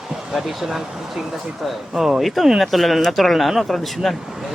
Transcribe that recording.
Traditional fishing kasi ito eh. Oh, ito yung natural na ano, traditional.